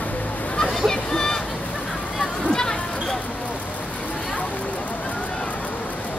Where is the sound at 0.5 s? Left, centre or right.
Centre.